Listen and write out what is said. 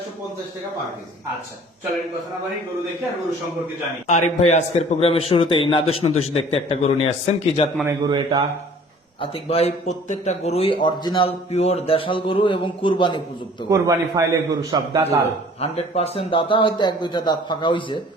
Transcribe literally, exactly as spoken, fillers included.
একশো পঞ্চাশ টাকা পার কেজি। আচ্ছা, চলেন কথা না বাড়ি গরু দেখি আর গরু সম্পর্কে জানি। আরিফ ভাই, আজকের প্রোগ্রামের শুরুতেই নাদোষ নাদোষ দেখতে একটা গরু নিয়ে আসছেন, কি জাত মানে গরু এটা? আতিক ভাই, প্রত্যেকটা গরুই অরিজিনাল পিওর দেশাল গরু এবং কুরবানি উপযুক্ত। কোরবানি ফাইলের গরু সব দাতাল। হান্ড্রেড পার্সেন্ট দাতা, হয়তো এক দুইটা দাঁত ফাঁকা হয়েছে।